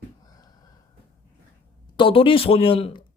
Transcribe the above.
떠돌이 소년.